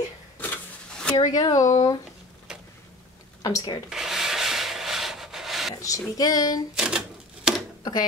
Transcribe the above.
Here we go. I'm scared. That should be good. Okay.